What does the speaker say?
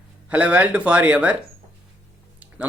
Hello world for ever.